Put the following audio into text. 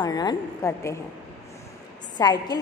वर्णन करते हैं। साइकिल।